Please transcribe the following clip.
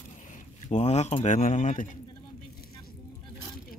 Kuha ka, compare na lang natin.